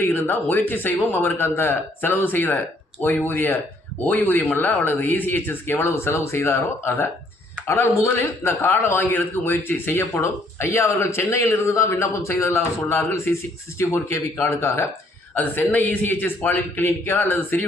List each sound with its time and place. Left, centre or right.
0.0 s speech: left
8.4 s speech: left
13.3 s speech: left
15.4 s speech: left